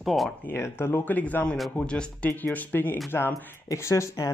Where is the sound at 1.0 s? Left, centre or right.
Left.